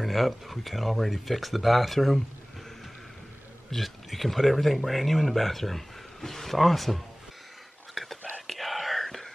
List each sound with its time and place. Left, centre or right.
0.0 s speech: centre
3.8 s speech: centre
7.9 s whispering: centre